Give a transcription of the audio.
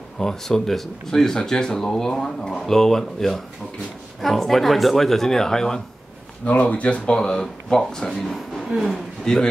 Oh, so there's So you suggest a lower one or? Lower one, yeah. Okay. Oh, why does it need a high one? No, we just bought a box. I mean, didn't.